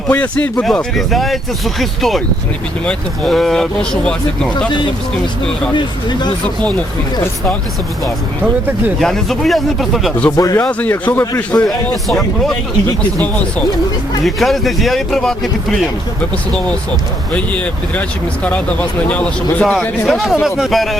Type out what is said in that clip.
Поясніть, будь ласка. Вирізається сухостой. Не піднімайте голос. Я прошу вас, як депутата Тернопільської міської ради, згідно закону України, представтеся, будь ласка. Я не зобов'язаний представляти. Зобов'язані, якщо ви прийшли. Посадова особа. Ви посадова особа. Яка різниця? Я є приватний підприємець. Ви посадова особа. Ви є підрядчик, міська рада вас найняла, щоб ви Так, міська рада нас не